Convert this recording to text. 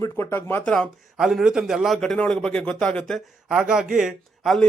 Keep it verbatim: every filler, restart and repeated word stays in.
ಕೊಟ್ಟಾಗ ಮಾತ್ರ ಅಲ್ಲಿ ನಡೀತಂದ ಎಲ್ಲ ಘಟನೆಗಳ ಬಗ್ಗೆ ಗೊತ್ತಾಗುತ್ತೆ. ಹಾಗಾಗಿ ಅಲ್ಲಿ.